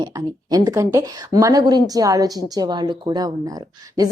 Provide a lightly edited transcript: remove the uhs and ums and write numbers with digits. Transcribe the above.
అని. ఎందుకంటే మన గురించి ఆలోచించే వాళ్ళు కూడా ఉన్నారు.